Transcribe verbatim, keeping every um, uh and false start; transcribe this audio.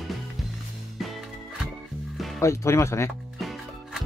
はい、取りましたね。